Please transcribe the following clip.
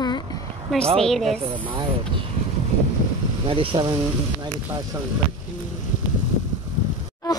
Mercedes. Probably because of the mileage. 97, 95, 713. Oh.